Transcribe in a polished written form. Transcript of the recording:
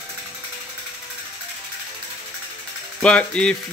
But if